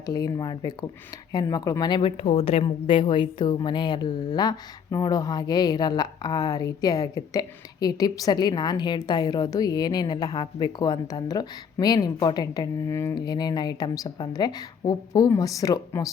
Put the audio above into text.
Clean ಮಾಡಬೇಕು. ಹೆಣ್ಮಕ್ಳು ಮನೆ ಬಿಟ್ಟು ಹೋದರೆ ಮುಗ್ದೇ ಹೋಯಿತು, ಮನೆಯೆಲ್ಲ ನೋಡೋ ಹಾಗೆ ಇರಲ್ಲ, ಆ ರೀತಿ ಆಗುತ್ತೆ. ಈ ಟಿಪ್ಸಲ್ಲಿ ನಾನು ಹೇಳ್ತಾ ಇರೋದು ಏನೇನೆಲ್ಲ ಹಾಕಬೇಕು ಅಂತಂದರು ಮೇನ್ ಇಂಪಾರ್ಟೆಂಟ್ ಏನೇನು ಐಟಮ್ಸಪ್ಪ ಅಂದರೆ ಉಪ್ಪು, ಮೊಸರು.